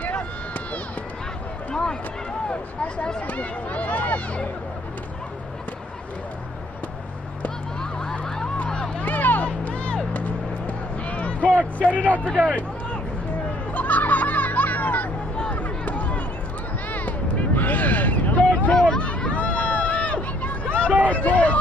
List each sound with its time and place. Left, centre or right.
1.7 s run: centre
3.2 s speech: left
7.8 s fowl: centre
8.6 s a sound: centre
9.0 s a sound: left
9.7 s music: left
11.8 s a man's voice: right
13.7 s music: left
15.5 s a sound: left
18.7 s hubbub: left
19.1 s a sound: left
21.1 s hubbub: left